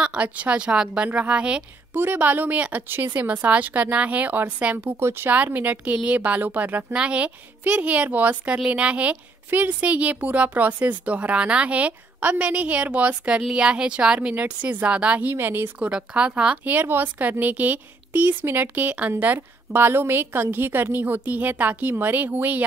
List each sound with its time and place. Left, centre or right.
0.0 s speech: centre
2.0 s a woman's voice: right
4.9 s speech: right
5.3 s a woman's voice: right
15.8 s a woman's voice: centre